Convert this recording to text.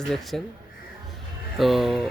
দেখছেন। তো।